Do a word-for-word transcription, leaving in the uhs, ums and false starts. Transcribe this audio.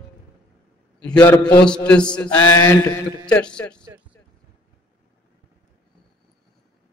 your posts and pictures.